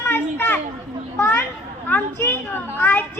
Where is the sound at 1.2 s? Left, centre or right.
Left.